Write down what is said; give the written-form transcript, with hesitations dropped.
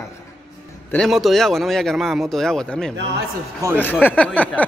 Tenés moto de agua, no me digas que armaba moto de agua también. No, eso es hobby, hobby, hobby.